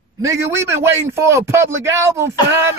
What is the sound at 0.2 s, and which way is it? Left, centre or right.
A man's voice, centre.